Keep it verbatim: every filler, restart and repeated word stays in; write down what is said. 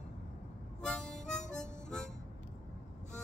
(no speech)